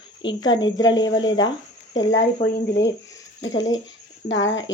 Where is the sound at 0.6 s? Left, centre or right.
Centre.